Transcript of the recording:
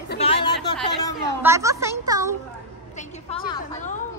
Vai lá tocar na mão. Vai você então. Tem que falar. Não.